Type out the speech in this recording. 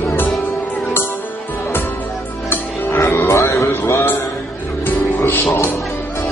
And life is like a song.